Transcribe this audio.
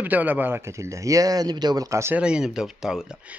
نبداو على بركة الله، يا نبداو بالقصيرة يا نبداو بالطويلة.